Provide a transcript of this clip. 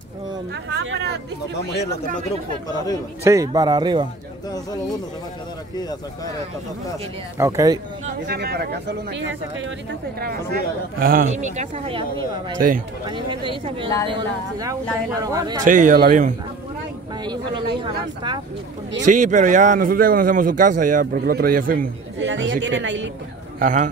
Ajá, para Nos vamos a ir los demás grupos para arriba. Sí, para arriba. Entonces solo uno se va a quedar aquí a sacar estas dos casas. Ok. Dicen que para acá solo una casa. Fíjese que yo ahorita estoy trabajando. Ajá. Y mi casa es allá arriba, vaya. Sí. Hay gente dice que yo no tengo necesidad, ustedes fueron a ver. Sí, ya la vimos. Ahí solo mi hija va a estar. Sí, pero ya nosotros ya conocemos su casa ya, porque el otro día fuimos. La de ella tiene Nailito. Ajá.